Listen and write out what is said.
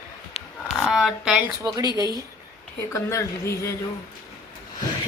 આ ટાઇલ્સ બગડી ગઈ, ઠેક અંદર સુધી છે જો.